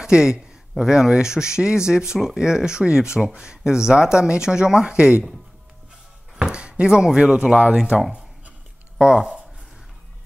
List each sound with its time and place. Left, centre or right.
0.0 s speech: centre
6.3 s speech: centre
9.0 s speech: centre